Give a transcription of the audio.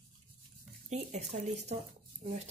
Y está listo nuestro.